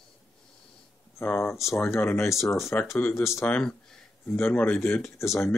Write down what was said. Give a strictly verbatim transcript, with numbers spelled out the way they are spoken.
Uh, so I got a nicer effect with it this time. And then what I did is I